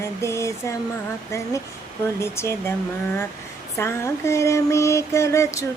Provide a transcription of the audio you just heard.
దేశమాతని కొలిచెదమా. సాగరమేకల.